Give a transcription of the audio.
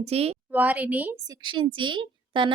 వారిని శిక్షించి తన.